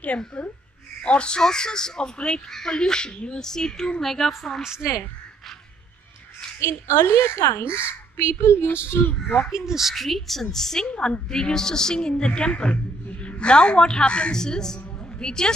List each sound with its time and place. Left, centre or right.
1.0 s a woman's voice: left; by 4.3 s centre
6.7 s speech: left
9.5 s speech: centre
9.9 s a woman's voice: centre; by 14.3 s left
14.3 s a woman's voice: centre